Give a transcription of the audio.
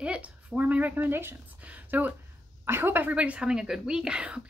It for my recommendations. So I hope everybody's having a good week. I hope